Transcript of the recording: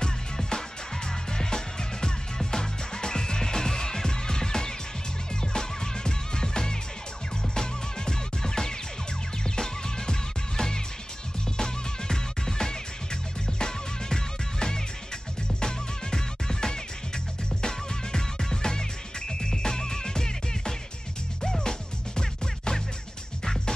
(no speech)